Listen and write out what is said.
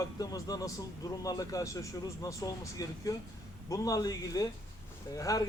Baktığımızda nasıl durumlarla karşılaşıyoruz, nasıl olması gerekiyor? Bunlarla ilgili her